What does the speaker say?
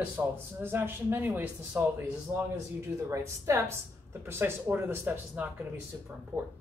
To solve this, and there's actually many ways to solve these. As long as you do the right steps, the precise order of the steps is not going to be super important.